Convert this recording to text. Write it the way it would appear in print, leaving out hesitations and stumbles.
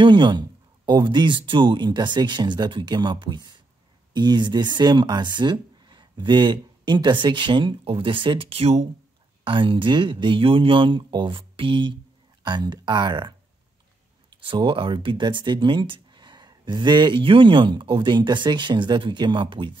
Union of these two intersections that we came up with is the same as the intersection of the set Q and the union of P and R. So I'll repeat that statement. The union of the intersections that we came up with